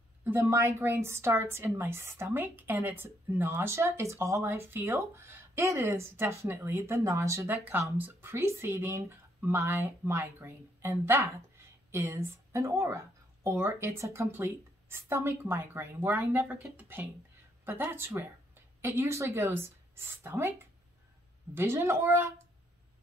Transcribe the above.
The migraine starts in my stomach and it's nausea is all I feel. It is definitely the nausea that comes preceding my migraine, and that is an aura, or it's a complete stomach migraine where I never get the pain, but that's rare. It usually goes stomach, vision aura,